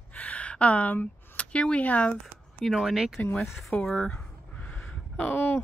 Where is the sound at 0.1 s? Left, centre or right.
Left.